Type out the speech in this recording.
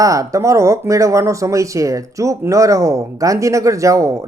આ તમારો હક મેળવવાનો સમય છે. ચૂપ ન રહો, ગાંધીનગર જાઓ.